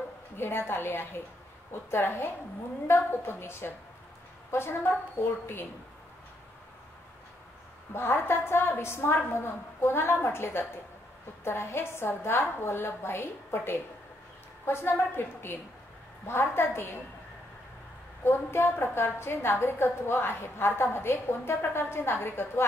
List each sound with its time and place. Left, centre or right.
0.4 s a woman's voice: left
7.9 s a woman's voice: left
18.2 s a woman's voice: left